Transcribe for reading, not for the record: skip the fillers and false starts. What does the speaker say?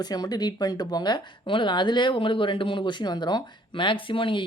கொஸ்டினை மட்டும் ரீட் பண்ணிட்டு போங்க. உங்களுக்கு அதிலே உங்களுக்கு ஒரு 2-3 கொஸ்டின் வந்துடும். மேக்ஸிமம் நீங்கள்.